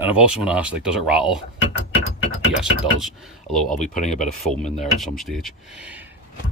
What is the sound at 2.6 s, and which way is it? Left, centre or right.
Speech, centre.